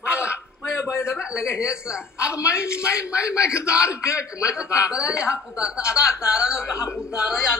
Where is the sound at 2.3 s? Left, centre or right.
Left.